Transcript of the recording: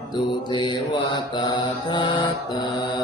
Devatāgatā.